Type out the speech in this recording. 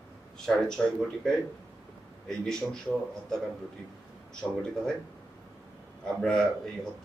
6:30 ঘটিকায় এই নৃশংস হত্যাকাণ্ডটি সংঘটিত হয়। আমরা এই হত্যা।